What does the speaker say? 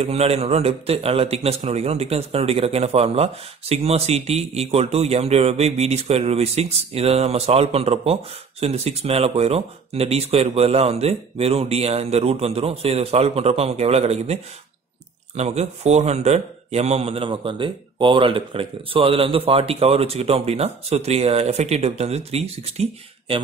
முன்னாடி என்ன பண்ணுறோம்? டெப்த் அல்ல திக்னஸ் கண்டுபிடிக்கிறோம். திக்னஸ் கண்டுபிடிக்கிறதுக்கு என்ன formula? Sigma CT equal to M divide by BD square by 6. இதை நம்ம சால்வ் பண்ணுறப்போ, ஸோ இந்த 6 மேலே போயிடும். இந்த டி ஸ்கொயருக்கு பதிலாக வந்து வெறும் டி இந்த ரூட் வந்துடும். ஸோ இதை சால்வ் பண்ணுறப்போ நமக்கு எவ்வளோ கிடைக்குது? நமக்கு 400 mm வந்து நமக்கு வந்து ஓவரால் டெப்த் கிடைக்குது. ஸோ அதில் வந்து 40 கவர் வச்சுக்கிட்டோம் அப்படின்னா, so 3 effective depth வந்து 360 mm.